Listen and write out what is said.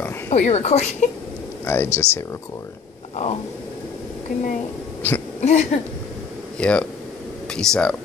Oh, you're recording? I just hit record. Oh, good night. Yep. Peace out.